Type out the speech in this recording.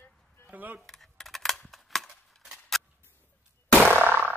Load.